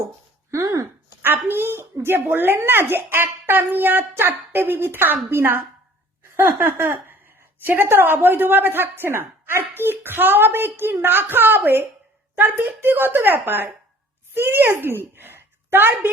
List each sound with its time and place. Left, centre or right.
0.5 s speech: right
1.2 s a woman's voice: right
6.3 s a sound: right
7.6 s a woman's voice: right